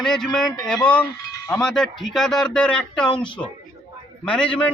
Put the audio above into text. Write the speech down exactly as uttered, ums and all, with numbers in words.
Management এবং আমাদের ঠিকাদারদের একটা অংশ ম্যানেজমেন্ট।